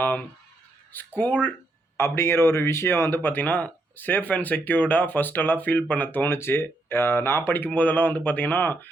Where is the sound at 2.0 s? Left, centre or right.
Left.